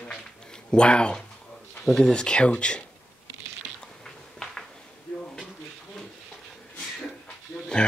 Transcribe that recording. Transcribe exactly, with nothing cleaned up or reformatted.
Wow. Look at this couch. All